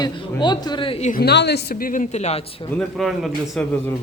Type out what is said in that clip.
Отвори і гнали собі вентиляцію. Вони правильно для себе зробили.